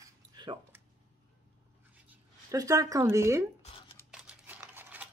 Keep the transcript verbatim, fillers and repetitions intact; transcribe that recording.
Zo. Dus daar kan die in.